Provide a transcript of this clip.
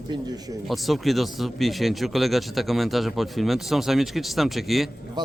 50. Od stówki do 150. Kolega czyta komentarze pod filmem. Tu są samiczki czy samczyki?